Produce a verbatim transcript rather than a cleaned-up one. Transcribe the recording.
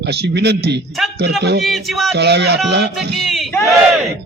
अशी विनंती करतो. कळावे आपला. की.